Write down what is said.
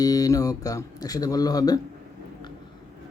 একসাথে বললে হবে।